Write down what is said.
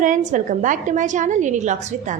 Friends, welcome back to my channel Unique Vlogs with.